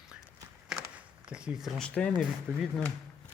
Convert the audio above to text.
Такі кронштейни, відповідно.